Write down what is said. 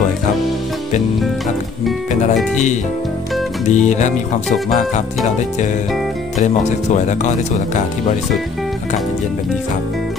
วยครับ เป็นอะไรที่ ดีและมีความสุขมากครับ ที่เราได้เจอทะเลหมอกสวยๆแล้วก็ได้สูดอากาศที่บริสุทธิ์อากาศเย็นๆแบบนี้ครับ